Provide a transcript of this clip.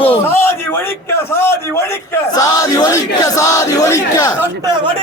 சாதி ஒழிக்க, சாதி ஒழிக்க, சாதி ஒழிக்க, சாதி ஒழிக்க. சட்ட.